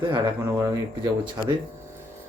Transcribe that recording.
আর এখন আবার আমি একটু যাবো ছাদে।